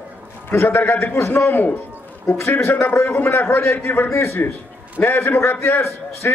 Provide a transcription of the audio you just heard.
Τους αντεργατικούς νόμους που ψήφισαν τα προηγούμενα χρόνια οι κυβερνήσεις Νέας Δημοκρατίας,